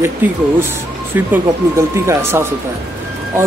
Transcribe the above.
व्यक्ति को, उस स्वीपर को अपनी गलती का एहसास होता है। और।